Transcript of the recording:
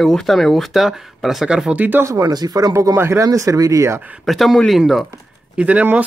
Me gusta, me gusta para sacar fotitos. Bueno, si fuera un poco más grande serviría, pero está muy lindo. Y tenemos